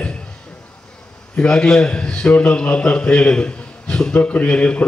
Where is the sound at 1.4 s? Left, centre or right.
Centre.